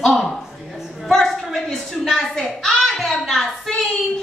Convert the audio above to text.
Are. 1 Corinthians 2:9 said, I have not seen,